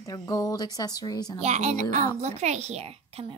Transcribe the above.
They're gold accessories and a blue outfit. And look right here. Come here.